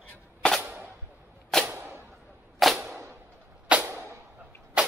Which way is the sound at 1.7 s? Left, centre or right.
Right.